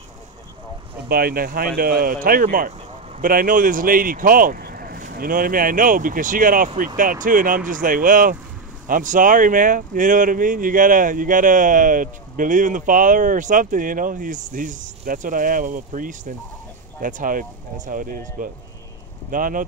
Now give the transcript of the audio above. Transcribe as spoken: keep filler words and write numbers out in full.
By behind uh, By- by- by over Tiger Mart. But I know this lady called. You know what I mean? I know because she got all freaked out too, and I'm just like, well, I'm sorry, man. You know what I mean? You gotta, you gotta believe in the Father or something. You know, he's, he's. That's what I am. I'm a priest, and that's how it, that's how it is. But no, no.